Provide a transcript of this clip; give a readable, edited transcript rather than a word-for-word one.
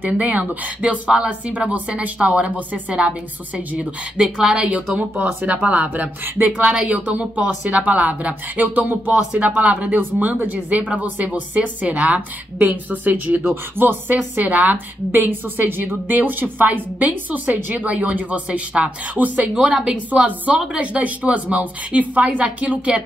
Entendendo? Deus fala assim para você nesta hora: você será bem-sucedido. Declara aí, eu tomo posse da palavra. Declara aí, eu tomo posse da palavra. Eu tomo posse da palavra. Deus manda dizer para você: você será bem-sucedido. Você será bem-sucedido. Deus te faz bem-sucedido aí onde você está. O Senhor abençoa as obras das tuas mãos e faz aquilo que é